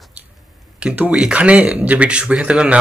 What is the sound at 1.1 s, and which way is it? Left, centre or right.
Speech, centre.